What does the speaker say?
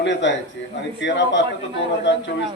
जायचे आणि 13 पासून तर 2024.